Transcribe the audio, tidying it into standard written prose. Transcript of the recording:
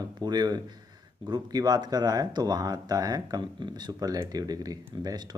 पूरे ग्रुप की बात कर रहा है तो वहाँ आता है कम superlative degree, best.